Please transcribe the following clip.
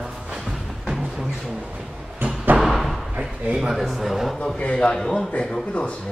はい、今ですね、温度計が4.6度を示